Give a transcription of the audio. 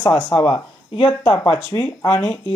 असावा. इयत्ता पाचवी आणि.